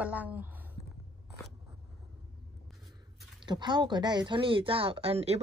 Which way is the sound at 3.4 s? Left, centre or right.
Centre.